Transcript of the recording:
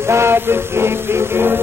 Tired of sleeping.